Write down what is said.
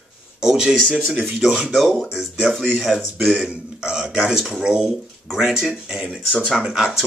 O.J. Simpson, if you don't know, is definitely has been got his parole granted, and sometime in October.